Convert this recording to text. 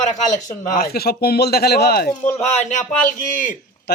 Collection ভাই। আজকে সব কম্বল দেখালে ভাই। কম্বল ভাই, নেপাল গির।